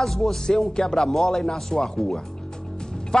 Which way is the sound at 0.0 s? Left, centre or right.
Centre.